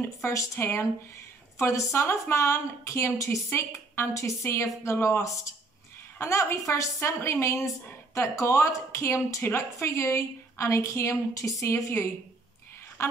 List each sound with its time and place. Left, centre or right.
0.0 s speech: left